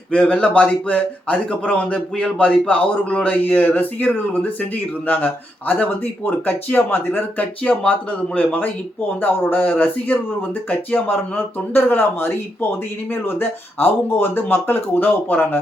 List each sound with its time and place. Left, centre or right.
0.1 s a man's voice: centre; by 7.4 s left
7.7 s a man's voice: left